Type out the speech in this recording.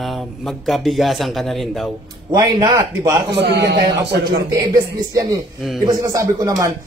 Magkabigasan ka na rin daw. Why not? Di ba? Kung mabibigyan tayo ng opportunity, eh business yan eh. Di ba sinasabi ko naman,